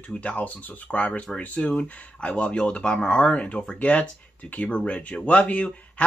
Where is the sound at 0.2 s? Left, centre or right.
Left.